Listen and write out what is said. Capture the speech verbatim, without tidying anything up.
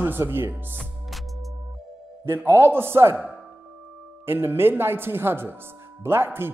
Hundreds of years. Then all of a sudden, in the mid nineteen hundreds, black people